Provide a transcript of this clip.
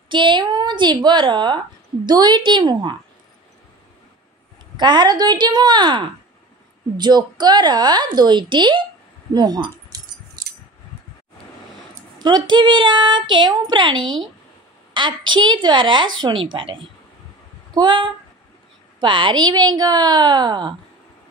କେଉଁ ଜୀବର ଦୁଇଟି ମୁହଁ? କାହାର ଦୁଇଟି ମୁହଁ? ଜୋକର ଦୁଇଟି ମୁହଁ। ପୃଥିବୀର କେଉଁ ପ୍ରାଣୀ ଆଖି ଦ୍ୱାରା ଶୁଣିପାରେ? କୁହ। ପାରିବେଙ୍ଗ।